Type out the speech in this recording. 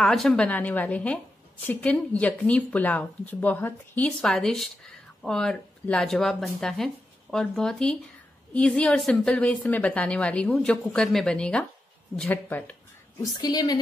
आज हम बनाने वाले हैं चिकन यखनी पुलाव, जो बहुत ही स्वादिष्ट और लाजवाब बनता है और बहुत ही इजी और सिंपल वे से मैं बताने वाली हूँ, जो कुकर में बनेगा झटपट। उसके लिए मैंने